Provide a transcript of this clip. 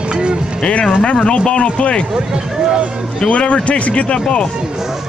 Aiden, remember, no ball, no play. Do whatever it takes to get that ball.